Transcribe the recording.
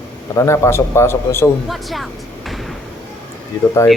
Tara na, pasok-pasok sa zone. Watch out! Dito tayo.